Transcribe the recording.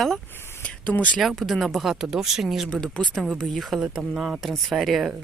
Тому шлях буде набагато довше, ніж би, допустимо, ви би їхали там на трансфері.